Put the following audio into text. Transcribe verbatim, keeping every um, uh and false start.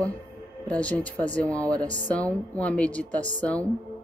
Para a gente fazer uma oração, uma meditação.